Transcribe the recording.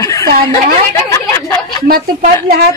Sana matupad lahat.